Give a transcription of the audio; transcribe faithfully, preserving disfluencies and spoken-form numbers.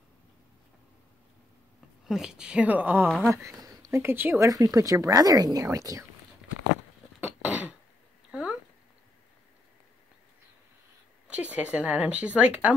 Look at you. Aw. Look at you. What if we put your brother in there with you? Huh? She's hissing at him. She's like, I'm